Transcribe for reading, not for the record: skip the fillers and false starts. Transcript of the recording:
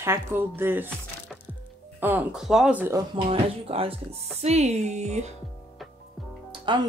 Tackle this closet of mine. As you guys can see, I'm